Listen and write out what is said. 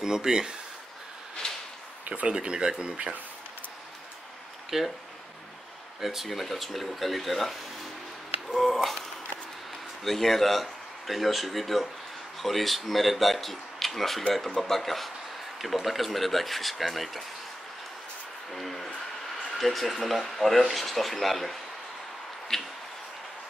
Κουνουπί. Και ο Φρέντο κυνηγάει κουνούπια. Και έτσι για να κάτσουμε λίγο καλύτερα. Oh, δεν γίνεται να τελειώσει βίντεο χωρίς μερεντάκι να φυλάει τον μπαμπάκα. Και μπαμπάκας μερεντάκι φυσικά εννοείται. Και έτσι έχουμε ένα ωραίο και σωστό φινάλε.